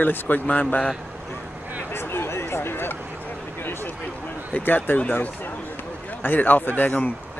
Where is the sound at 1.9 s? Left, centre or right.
Left.